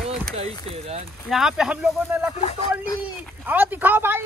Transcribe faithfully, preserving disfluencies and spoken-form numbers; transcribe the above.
सही। यहाँ पे हम लोगों ने लकड़ी तोड़ ली। आओ दिखाओ भाई।